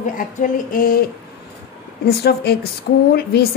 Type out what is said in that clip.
Actually, instead of a school, we say.